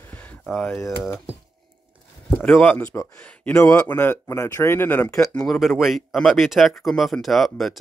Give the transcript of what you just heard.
I do a lot in this belt. You know what? When I'm training and I'm cutting a little bit of weight, I might be a tactical muffin top, but